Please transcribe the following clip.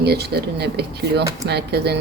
Yengeçleri ne bekliyor? Merkeze.